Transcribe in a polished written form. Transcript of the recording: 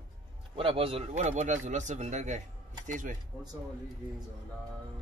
What about that Zola 7, that guy? He stays where? Also live in Zola.